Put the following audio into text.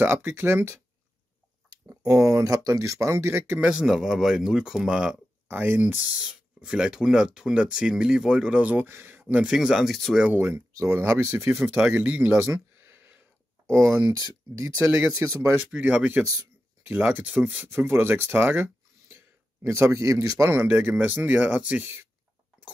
Abgeklemmt und habe dann die Spannung direkt gemessen. Da war bei 0,1, vielleicht 100, 110 Millivolt oder so. Und dann fingen sie an, sich zu erholen. So, dann habe ich sie 4, 5 Tage liegen lassen. Und die Zelle jetzt hier zum Beispiel, die habe ich jetzt, die lag jetzt 5 oder 6 Tage. Und jetzt habe ich eben die Spannung an der gemessen. Die hat sich